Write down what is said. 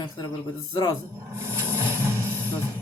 Треба робити? Зразу. Зразу.